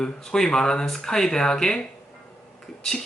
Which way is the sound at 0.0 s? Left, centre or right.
Centre.